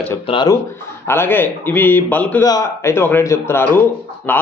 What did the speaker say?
చెప్తున్నారు. అలాగే ఇవి బల్క్గా అయితే ఒక రేటు చెప్తున్నారు.